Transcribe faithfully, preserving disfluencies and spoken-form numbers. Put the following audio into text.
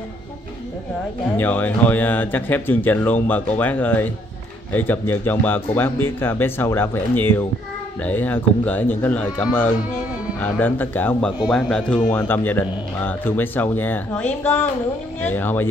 Được rồi, rồi thôi chắc khép chương trình luôn bà cô bác ơi. Để cập nhật cho ông bà cô bác biết bé Sâu đã khỏe nhiều, để cũng gửi những cái lời cảm ơn đến tất cả ông bà cô bác đã thương quan tâm gia đình và thương bé Sâu nha. Ngồi im con, đừng có nhúc nhích. Thì hôm.